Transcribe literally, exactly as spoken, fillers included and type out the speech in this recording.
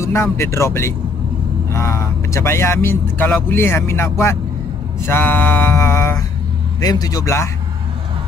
enam dia drop balik. Ha, pencapaian Amin kalau boleh Amin nak buat sa R A M tujuh belas.